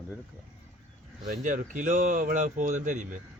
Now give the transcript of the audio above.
இருக்கிறோம். இப்போ இங்கே ஒரு கிலோ எவ்வளோ போகுதுன்னு தெரியுமே?